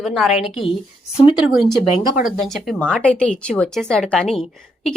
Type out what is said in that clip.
శివనారాయణకి సుమిత్ర గురించి బెంగపడొద్దని చెప్పి మాట అయితే ఇచ్చి వచ్చేశాడు. కానీ ఇక